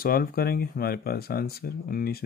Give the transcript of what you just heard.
Solve करेंगे, हमारे पास answer 19।